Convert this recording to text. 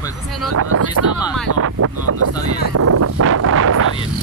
Pues, O sea, no, no está mal, no está bien. No está bien.